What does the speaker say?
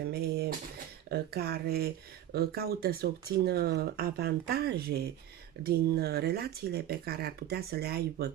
Femeie care caută să obțină avantaje din relațiile pe care ar putea să le aibă.